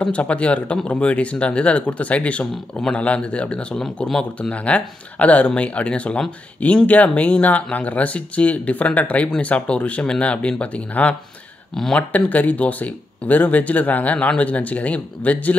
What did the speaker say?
சப்பாத்தியாக இருக்கட்டும், ரொம்பவே டீசெண்டாக இருந்தது. அது கொடுத்த சைட் டிஷ்ஷும் ரொம்ப நல்லா இருந்தது அப்படின்னு தான் சொல்லணும். குருமா கொடுத்துருந்தாங்க, அது அருமை அப்படின்னு சொல்லலாம். இங்கே மெயினாக நாங்கள் ரசித்து டிஃப்ரெண்ட்டாக ட்ரை பண்ணி சாப்பிட்ட ஒரு விஷயம் என்ன அப்படின்னு பார்த்தீங்கன்னா மட்டன் கறி தோசை. வெறும் வெஜ்ஜில் தாங்க, நான்வெஜ் நினச்சிக்காதீங்க. வெஜ்ஜில்.